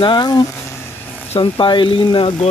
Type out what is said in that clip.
Ng Santa Elena.